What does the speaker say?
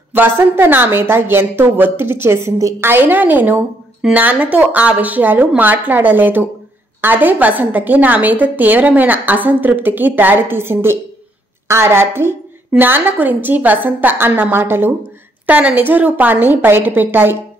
వసంత నా మీద ఎంతో ఒత్తిడి చేసింది. అయినా నేను నాన్నతో ఆ విషయాలు మాట్లాడలేదు. అదే వసంతకి నా మీద తీవ్రమైన అసంతృప్తికి దారితీసింది. ఆ రాత్రి నాన్న గురించి వసంత అన్న మాటలు తన నిజ రూపాన్ని బయటపెట్టాయి.